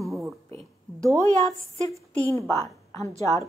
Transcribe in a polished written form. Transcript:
मोड़ पे 2 या सिर्फ 3 बार हम जार।